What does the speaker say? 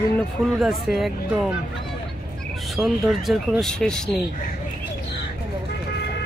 বিভিন্ন ফুল গাছে একদম সৌন্দর্যের কোনো শেষ নেই।